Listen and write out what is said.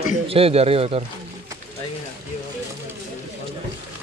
Sí, de arriba del carro.